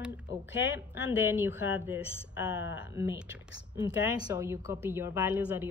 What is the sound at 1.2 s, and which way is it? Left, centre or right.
Speech, centre.